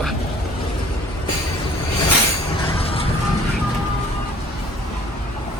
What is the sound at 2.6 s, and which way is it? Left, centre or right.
Vehicle, centre.